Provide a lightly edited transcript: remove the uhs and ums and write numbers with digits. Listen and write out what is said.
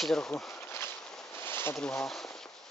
Trochu. Ta druhá.